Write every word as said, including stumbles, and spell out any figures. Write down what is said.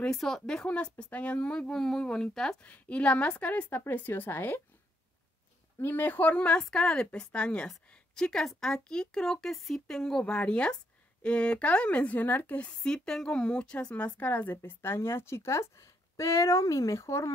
Rizo, deja unas pestañas muy, muy, muy bonitas. Y la máscara está preciosa, ¿eh? Mi mejor máscara de pestañas. Chicas, aquí creo que sí tengo varias. Eh, cabe mencionar que sí tengo muchas máscaras de pestañas, chicas. Pero mi mejor